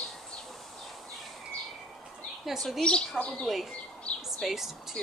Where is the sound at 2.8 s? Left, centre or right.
Centre.